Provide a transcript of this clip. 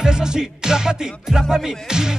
Adesso sì, rappati, rappami.